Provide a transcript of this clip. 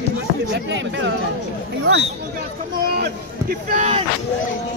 Come on! Defend!